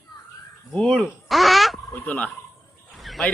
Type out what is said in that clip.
বুড়। অইতো না।